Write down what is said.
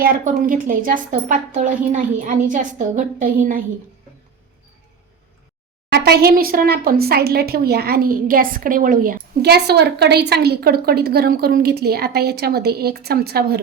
तयार करून घेतलंय. जास्त पातळही नाही आणि जास्त घट्टही नाही. आता हे मिश्रण आपण साईडला ठेवूया आणि गॅसकडे वळूया. गॅसवर कढई चांगली कडकडीत गरम करून घेतली. आता याच्यामध्ये एक चमचाभर.